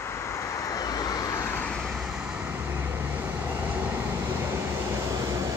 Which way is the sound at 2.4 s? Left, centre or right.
Right.